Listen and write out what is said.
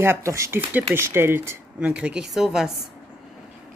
Ich habe doch Stifte bestellt und dann kriege ich sowas.